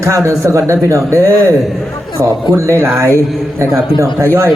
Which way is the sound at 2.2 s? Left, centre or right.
Right.